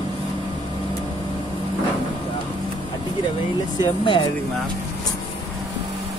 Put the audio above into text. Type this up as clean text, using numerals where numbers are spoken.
அடிக்கிற வெயில செம்மையா இருக்கு மேம்.